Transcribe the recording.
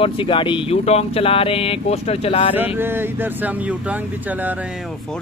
कौन सी गाड़ी यूटोंग चला रहे हैं, कोस्टर चला रहे हैं? सर इधर से हम यूटोंग भी चला रहे हैं और 4।